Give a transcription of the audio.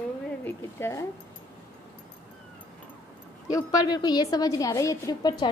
Baby कितना ये ऊपर मेरे को ये समझ नहीं आ रहा, ये इतने ऊपर चढ़।